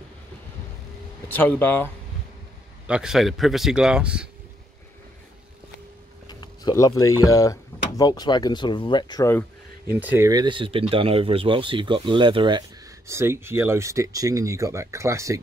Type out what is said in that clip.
A tow bar, like I say, the privacy glass. It's got lovely Volkswagen sort of retro interior. This has been done over as well, so you've got leatherette seats, yellow stitching, and you've got that classic